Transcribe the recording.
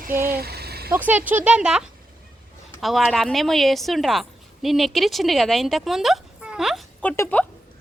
Okay, ఒకసారి చూద్దాందా. వాడు అన్నేమో చేస్తుండ్రా, నిన్ను ఎక్కిరిచ్చిండు కదా ఇంతకుముందు. కొట్టుపో.